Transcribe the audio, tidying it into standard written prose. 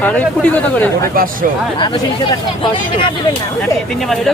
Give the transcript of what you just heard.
আর এই পুঁটি কত করে? 500। 500। এটা।